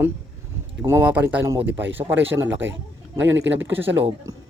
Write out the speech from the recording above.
Gumawa pa rin tayo ng modify. So pare siya ng laki. Ngayon, ikinabit ko siya sa loob.